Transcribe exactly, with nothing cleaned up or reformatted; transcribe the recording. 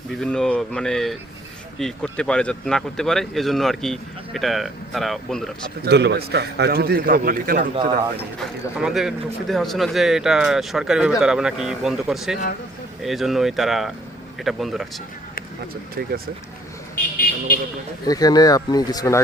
বিভিন্ন মানে ই করতে পারে, যাতে না করতে পারে, এজন্য আর কি এটা তারা বন্ধ রাখছে। ধন্যবাদ। আর যদি এখানে বলি কেন ঢুকতে দেওয়া হয়নি? আমাদের ঢুকতে দেওয়া হচ্ছে না যে এটা সরকারিভাবে তারা নাকি বন্ধ করছে, এই জন্যই তারা এটা বন্ধ রাখছে। আচ্ছা, ঠিক আছে, ধন্যবাদ আপনাকে। এখানে আপনি কিছুক্ষণ আগে।